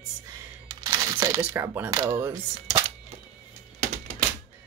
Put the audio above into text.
And so I just grabbed one of those.